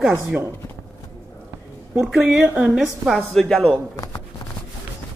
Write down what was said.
Occasion pour créer un espace de dialogue.